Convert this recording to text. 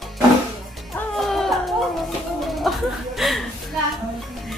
Oh.